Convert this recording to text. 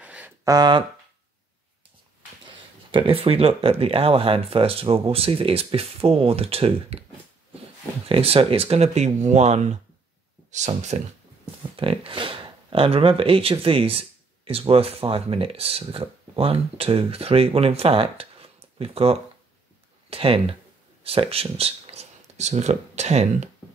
But if we look at the hour hand first of all, we'll see that it's before the 2. Okay, so it's going to be 1 something. Okay, and remember each of these is worth 5 minutes. So we've got 1, 2, 3. Well, in fact, we've got 10 sections. So we've got 10.